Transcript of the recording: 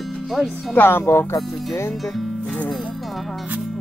Tambuka tugende. Aha hantu.